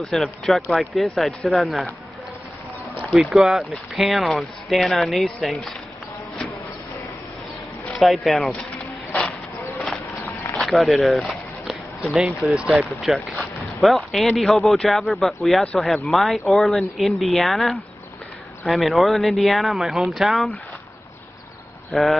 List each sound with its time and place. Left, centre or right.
0.0 s speech: centre
3.2 s speech: centre
8.0 s speech: centre
10.6 s speech: centre
21.9 s speech: centre